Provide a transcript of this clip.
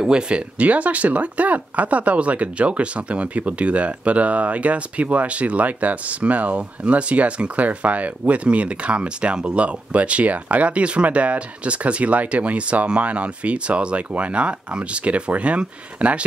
Whiff it. Do you guys actually like that? I thought that was like a joke or something when people do that. But I guess people actually like that smell, unless you guys can clarify it with me in the comments down below. But yeah, I got these for my dad just because he liked it when he saw mine on feet, so I was like, why not? I'm gonna just get it for him. And I actually